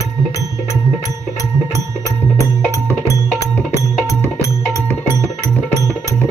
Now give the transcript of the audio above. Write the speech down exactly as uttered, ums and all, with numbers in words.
(no speech)